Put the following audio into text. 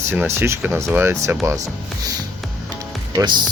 Ці насічки називаються база. Ось.